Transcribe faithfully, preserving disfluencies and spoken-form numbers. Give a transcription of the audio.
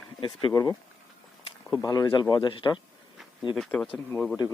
Spray করব, খুব ভালো রেজাল্ট পাওয়া যায় সেটার। যে দেখতে পাচ্ছেন বরবটি।